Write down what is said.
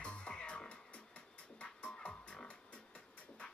(no speech)